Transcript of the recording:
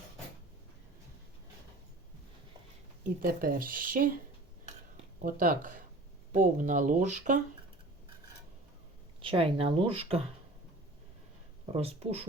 І тепер ще отак повна ложка, чайна ложка.